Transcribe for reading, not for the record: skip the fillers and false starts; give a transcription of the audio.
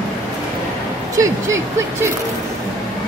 Chew, chew, quick, chew.